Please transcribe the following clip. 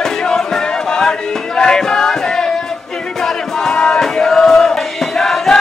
अरे।